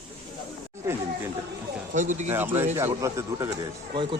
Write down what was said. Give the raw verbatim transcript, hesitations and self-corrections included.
তিনটে ইঞ্জিন, তিনটে। হ্যাঁ, ক্ষয়ক্ষতি কি কিছু আমরা এসে হয়েছে? আগরতলাতে দুটো গাড়ি আছে। ক্ষয়ক্ষতি।